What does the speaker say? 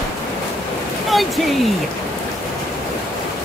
90!